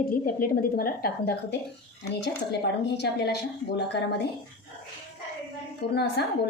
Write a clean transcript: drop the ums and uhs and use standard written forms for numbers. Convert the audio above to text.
घेतली, त्या प्लेटमध्ये तुम्हाला टाकून दाखवते. आणि याच्या चकल्या पाडून घ्यायच्या आपल्याला अशा गोलाकारामध्ये, पूर्ण असा गोल.